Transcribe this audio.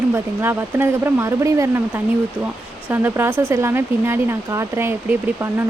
பார்த்தீங்களா? வற்றுனதுக்கப்புறம் மறுபடியும் வேறு நம்ம தண்ணி ஊற்றுவோம். ஸோ அந்த ப்ராசஸ் எல்லாமே பின்னாடி நான் காட்டுறேன், எப்படி எப்படி பண்ணணும்.